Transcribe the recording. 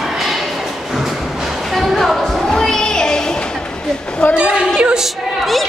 Hormonius.